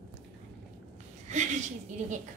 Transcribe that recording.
She's eating it.